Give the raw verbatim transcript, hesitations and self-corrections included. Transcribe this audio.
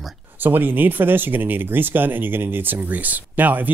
So what do you need for this? You're gonna need a grease gun and you're gonna need some grease. Now, if you